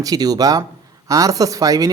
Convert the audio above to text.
5 രൂപ. RSS 5-ന്.